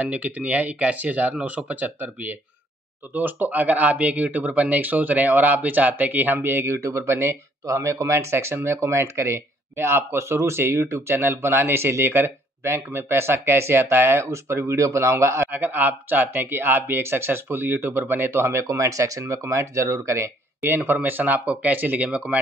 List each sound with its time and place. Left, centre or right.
0.0 s speech: right
14.3 s speech: right
15.5 s speech: right
20.6 s speech: right
22.0 s speech: right